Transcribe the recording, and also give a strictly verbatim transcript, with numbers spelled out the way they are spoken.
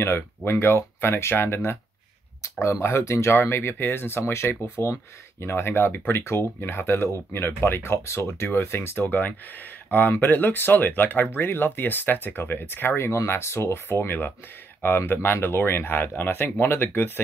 You know, Wing Girl, Fennec Shand in there. Um, I hope Din Djarin maybe appears in some way, shape, or form. You know, I think that would be pretty cool. You know, have their little, you know, buddy cop sort of duo thing still going. Um, but it looks solid. Like, I really love the aesthetic of it. It's carrying on that sort of formula um, that Mandalorian had. And I think one of the good things